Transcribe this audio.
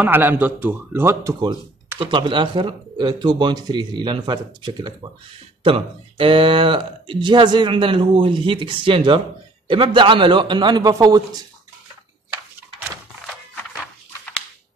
على m dot 2، ال hot to cold، تطلع بالآخر 2.33 لأنه فاتت بشكل أكبر. تمام. الجهاز اللي عندنا اللي هو ال heat exchanger، مبدأ عمله انه أنا بفوت.